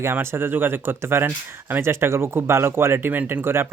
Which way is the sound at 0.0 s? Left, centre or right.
Right.